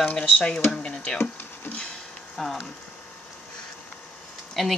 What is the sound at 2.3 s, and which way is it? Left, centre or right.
Speech, centre.